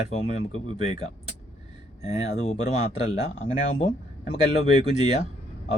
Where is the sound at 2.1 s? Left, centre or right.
Left.